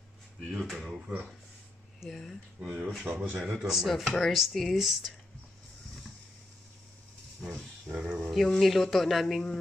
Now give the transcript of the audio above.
Hier, Hannover. Yeah. Na ja, schauen wir es rein da So first is Na, yung niluto naming.